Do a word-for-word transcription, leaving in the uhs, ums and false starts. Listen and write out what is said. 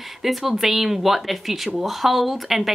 This will deem what their future will hold and